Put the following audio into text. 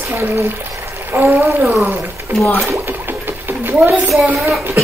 Oh no. What? What is that?